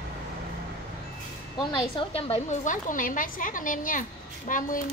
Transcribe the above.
Con này 670W, con này em bán sát anh em nha. 30.